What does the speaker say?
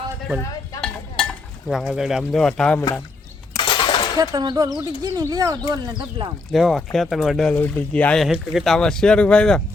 વાદળ આમ દેવા ઠામડા. ખેતરમાં ડોલ ઉડી ગઈ ને, લઈ આવો ડોલ ને ડબલા. દેવા ખેતરમાં ડોલ ઉડી ગઈ. અહીંયા હેક આમાં શેર ભાઈ.